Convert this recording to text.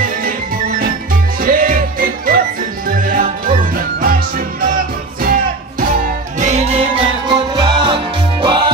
Bună, și pe toți în jur adună. Hai și la mulți ani! Inimă cu drag.